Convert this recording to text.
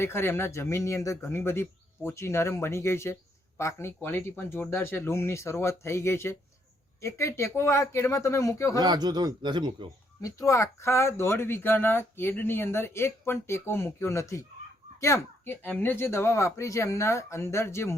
ખરેખર એમના જમીનની અંદર ઘણી બધી પોચી નરમ બની ગઈ છે. પાકની ક્વોલિટી પણ જોરદાર છે. લૂમની શરૂઆત થઈ ગઈ છે. એક કઈ ટેકો આ કેડમાં તમે મૂક્યો ખરો? ના, હજુ તો નથી મૂક્યો. મિત્રો, આખા 1.5 વીઘાના કેડની અંદર એક પણ ટેકો મૂક્યો નથી. કેમ કે એમને જે દવા વાપરી છે એમના અંદર જે